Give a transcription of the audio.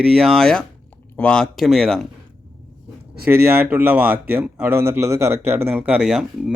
ശരിയായ വാക്യം ഏതാണ്? ശരിയായിട്ടുള്ള വാക്യം അവിടെ വന്നിട്ടുള്ളത് കറക്റ്റായിട്ട് നിങ്ങൾക്കറിയാം.